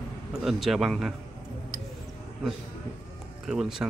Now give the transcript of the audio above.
Made in Japan ha. Cái bình xăng.